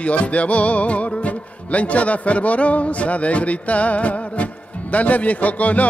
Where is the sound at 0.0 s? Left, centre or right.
Left.